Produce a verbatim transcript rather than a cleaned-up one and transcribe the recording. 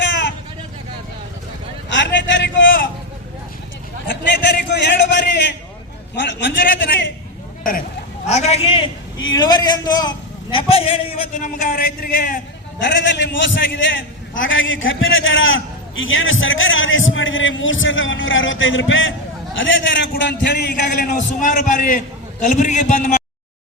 ಆರನೇ ತಾರೀಕು, ಹತ್ತನೇ ತಾರೀಕು ಎರಡು ಬಾರಿ ಮ- ಮಂಜುನಾಥನ. ಹಾಗಾಗಿ ಈ ಇಳುವರಿ ಒಂದು ನೆಪ ಹೇಳಿ ಇವತ್ತು ನಮ್ಗ ರೈತರಿಗೆ ದರದಲ್ಲಿ ಮೋಸ ಆಗಿದೆ. ಹಾಗಾಗಿ ಕಬ್ಬಿನ ದರ ಈಗೇನು ಸರ್ಕಾರ ಆದೇಶ ಮಾಡಿದ್ರೆ ಮೂರ್ ಸಾವಿರದ ಒಂದೂರ ಅರವತ್ತೈದು ರೂಪಾಯಿ, ಅದೇ ದರ ಕೂಡ ಅಂತ ಹೇಳಿ ಈಗಾಗಲೇ ನಾವು ಸುಮಾರು ಬಾರಿ ಕಲಬುರಗಿ ಬಂದ್.